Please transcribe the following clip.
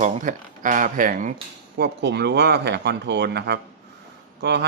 ของแผงควบคุมหรือว่าแผง control นะครับ ก็